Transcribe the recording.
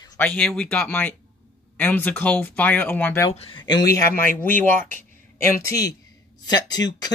Right here we got my Emziko fire alarm bell, and we have my WeRock MT set to